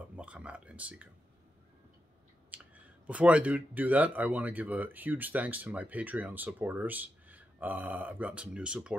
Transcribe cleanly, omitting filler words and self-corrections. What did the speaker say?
Maqamat in Sikah. Before I do that, I want to give a huge thanks to my Patreon supporters. I've gotten some new supporters.